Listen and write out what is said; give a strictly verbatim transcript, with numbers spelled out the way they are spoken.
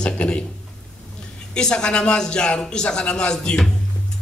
የተመሰገነ ይሁን። Isa kanamaas jaaru, isa kanamaas diigu.